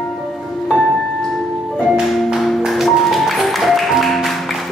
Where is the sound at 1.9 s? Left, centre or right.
Centre.